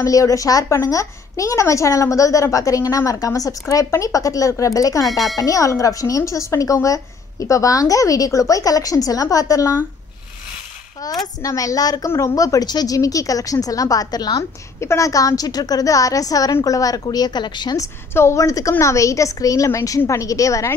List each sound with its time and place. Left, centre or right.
0.0 s speech: left
5.1 s speech: centre
5.4 s speech: left
11.0 s speech: left
12.1 s speech: left
12.4 s speech: left
14.8 s a woman's voice: left
18.1 s speech: left